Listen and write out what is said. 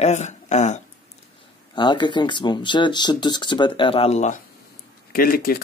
R 1. هاكا كنكتبو، ماشي تشدو تكتب هاد R على الله. كاين اللي.